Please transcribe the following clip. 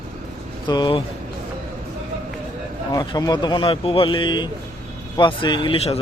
তো সম্ভবত মনে হয় পূবালী পাশে ইলিশা।